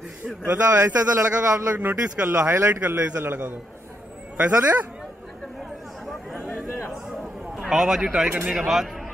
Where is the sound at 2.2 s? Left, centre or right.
Right.